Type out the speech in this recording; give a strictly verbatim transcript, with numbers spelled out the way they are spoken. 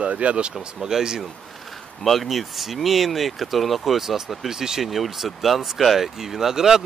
Рядышком с магазином «Магнит семейный», который находится у нас на пересечении улицы Донская и Виноградная.